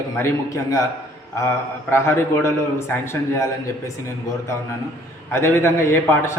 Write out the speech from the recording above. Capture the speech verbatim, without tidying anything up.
మరీ ముఖ్యంగా ఆ, ప్రహరీ గోడలు శాంక్షన్ చేయాలని చెప్పేసి నేను కోరుతా ఉన్నాను. అదేవిధంగా ఏ పాఠశాల.